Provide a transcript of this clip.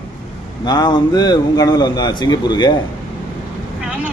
நான் வந்து உன் கனவுல வந்தேன் சிங்கப்பூருக்கு. ஆமா.